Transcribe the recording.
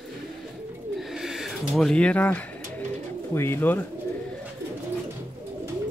Voliera puilor.